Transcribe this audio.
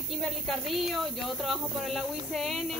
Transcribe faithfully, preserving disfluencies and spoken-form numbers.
Kimberly Carrillo, yo trabajo para la U I C N.